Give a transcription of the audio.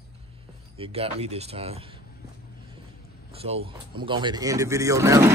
It got me this time. So I'm going to go ahead and end the video now.